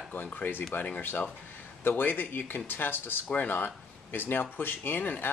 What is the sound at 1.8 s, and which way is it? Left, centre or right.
Speech, left.